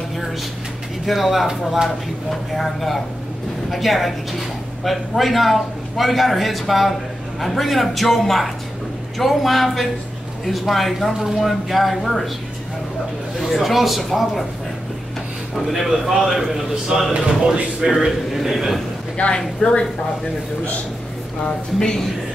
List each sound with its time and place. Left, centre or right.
1.0 s a man's voice: centre
13.4 s a man's voice: centre
15.5 s a man's voice: centre
16.9 s a man's voice: centre
19.1 s speech: left
21.7 s speech: centre